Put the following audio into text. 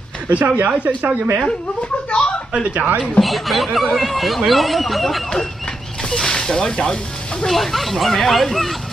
Rồi sao vậy? Sao vậy mẹ? Mút nước chó. Ê là trời, mẹ mút nước chó. Trời ơi trời. Ông nội mẹ ơi.